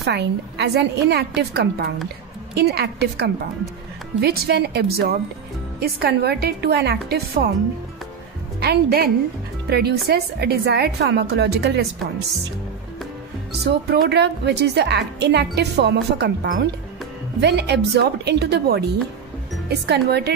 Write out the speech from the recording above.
Defined as an inactive compound, which when absorbed is converted to an active form and then produces a desired pharmacological response. So prodrug, which is the inactive form of a compound, when absorbed into the body is converted